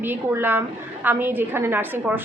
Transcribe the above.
বিয়ে করলাম, আমি যেখানে নার্সিং পড়াশোনা।